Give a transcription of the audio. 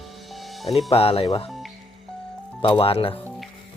อันนี้ปลาอะไรวะ ปลาวานนะ